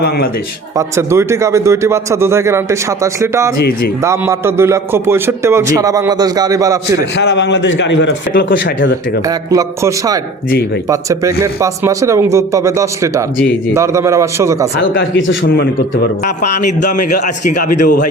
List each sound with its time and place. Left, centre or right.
0.8 s a man's voice: centre
7.2 s a man's voice: left
9.5 s a man's voice: centre
14.9 s a man's voice: left
16.8 s a man's voice: left